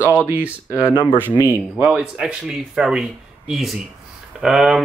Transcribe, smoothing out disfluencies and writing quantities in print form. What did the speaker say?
All these numbers mean? Well, it's actually very easy.